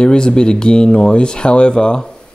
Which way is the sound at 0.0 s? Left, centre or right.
Centre.